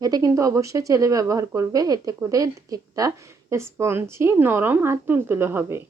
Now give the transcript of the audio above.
এটা কিন্তু অবশ্যই চেলে ব্যবহার করবে, এতে করে কেকটা স্পঞ্জি, নরম আর তুলতুলে হবে।